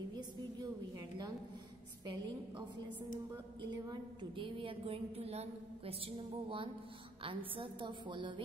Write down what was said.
Previous video we had learned spelling of lesson number 11. Today we are going to learn question number 1. Answer the following.